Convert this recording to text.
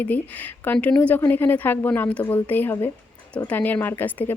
দিই। কন্টিনিউ যখন এখানে থাকবো নাম তো বলতেই হবে। তো তানিয়ার মার কাছ থেকে।